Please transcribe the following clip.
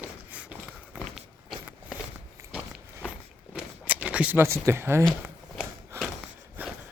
크리스마스 때, 아유.